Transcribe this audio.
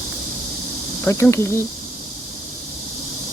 벌통 길이.